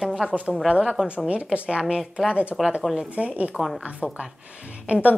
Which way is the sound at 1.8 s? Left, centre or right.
Centre.